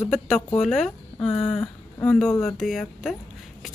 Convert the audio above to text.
Bitta qo'li 10 dollar deyapti.